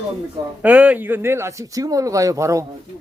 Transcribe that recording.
이거 내일 아침, 지금 올라가요, 바로.